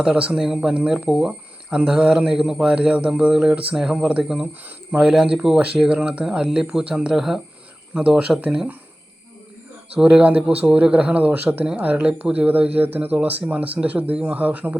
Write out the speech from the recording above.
തടസ്സം നീങ്ങും. പനിനീർ പൂവ് അന്ധകാരം നീക്കുന്നു. പാരിജാത ദമ്പതികളുടെ സ്നേഹം വർദ്ധിക്കുന്നു. മൈലാഞ്ചിപ്പൂ വശീകരണത്തിന്, അല്ലിപ്പൂ ചന്ദ്രഗ്രഹണ ദോഷത്തിന്, സൂര്യകാന്തിപ്പൂ സൂര്യഗ്രഹണ ദോഷത്തിന്, അരളിപ്പൂ ജീവിത വിജയത്തിന്, തുളസി മനസ്സിന്റെ ശുദ്ധിക്ക്, മഹാവിഷ്ണു.